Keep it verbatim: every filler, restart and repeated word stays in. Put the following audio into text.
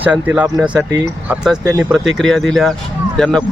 शांती लाभण्यासाठी आत्ताच त्यांनी प्रतिक्रिया दिल्या त्यांना.